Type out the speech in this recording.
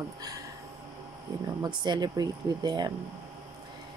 mag-celebrate with them.